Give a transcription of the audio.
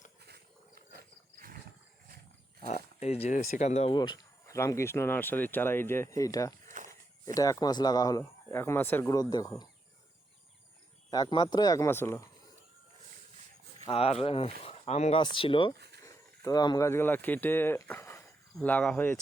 এই যে শ্রীকান্তবাবুর রামকৃষ্ণ নার্সারির চারা, এই যে এইটা, এটা এক মাস লাগা হলো। এক মাসের গ্রোথ দেখো, একমাত্র এক মাস হলো। আর আম গাছ ছিল, তো আম গাছগুলো কেটে লাগা হয়েছে।